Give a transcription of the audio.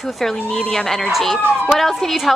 To a fairly medium energy. What else can you tell